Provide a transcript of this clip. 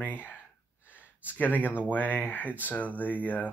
It's getting in the way. It's the